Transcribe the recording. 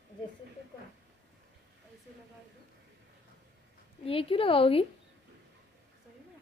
JCB को ऐसे लगा दो। ये क्यों लगाओगी? सही में।